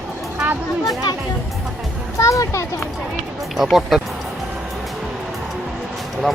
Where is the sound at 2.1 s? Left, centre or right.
Left.